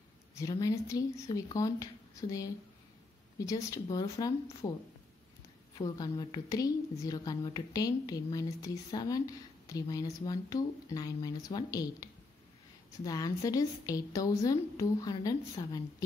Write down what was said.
0 minus 3, so we can't, so we just borrow from 4. 4 convert to 3, 0 convert to 10, 10 minus 3 7, 3 minus 1 2, 9 minus 1 8. So the answer is 8270.